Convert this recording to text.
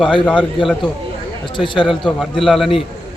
ఆయుర ఆరోగ్యాలతో అష్టైశ్వర్యాలతో వర్ధిల్లాలని.